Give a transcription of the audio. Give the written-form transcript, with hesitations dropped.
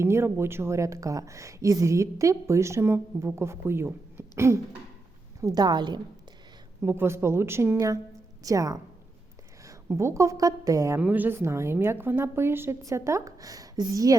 Робочого рядка. І звідти пишемо буковку Ю. Далі буквосполучення тя. Буковка Т, ми вже знаємо, як вона пишеться, так?